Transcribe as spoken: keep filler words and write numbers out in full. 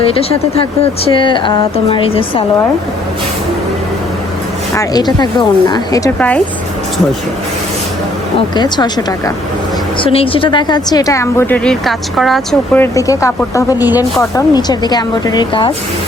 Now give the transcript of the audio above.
এটার সাথে থাকবে হচ্ছে তোমার এই যে সালোয়ার, আর এটা থাকবে ওড়না। এটার প্রাইস ছয়শো। ওকে, ছয়শো টাকা। সো নেক্সট যেটা দেখাচ্ছে, এটা এমব্রয়ডারির কাজ করা আছে। উপরের দিকে কাপড়টা হবে লিলেন কটন, নিচের দিকে এমব্রয়ডারির কাজ।